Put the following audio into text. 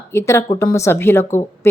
ఇతర కుటుంబ సభ్యులకు.